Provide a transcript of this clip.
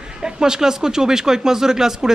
এক মাস ক্লাস করছে, ও বেশ কয়েক মাস ধরে ক্লাস করে।